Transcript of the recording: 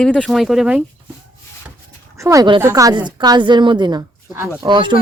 দিবি তো সময় করে ভাই, সময় করে তো কাজের মধ্যে না। অষ্টম।